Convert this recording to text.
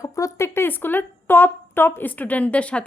প্রত্যেকটা স্কুলের top top স্টুডেন্টদের সাথে।